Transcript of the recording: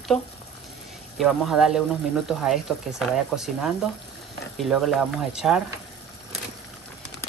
Y vamos a darle unos minutos a esto que se vaya cocinando. Y luego le vamos a echar.